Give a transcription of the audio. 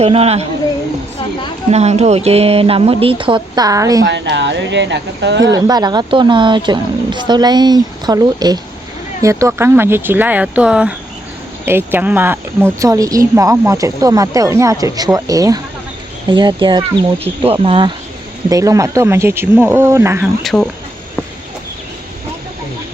Nó là hàng thổ chỉ nằm mất đi thọt ta đi thì lượng ba là cái tua nó chẳng sâu lấy khó lú ế giờ tua cắn mà chỉ lại ở tua ế chẳng mà một cho đi ít mỏ mỏ chỉ tua mà tẹo nhau chỉ chua ế giờ thì một chỉ tua mà để luôn mà tua mà chỉ mua ô là hàng thổ.